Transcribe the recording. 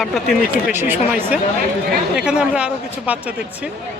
দামটা তিনি একটু বেশি শোনাইছে। এখানে আমরা আরও কিছু বাচ্চা দেখছি।